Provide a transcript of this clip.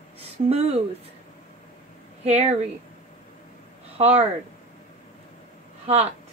Smooth, hairy, hard, hot.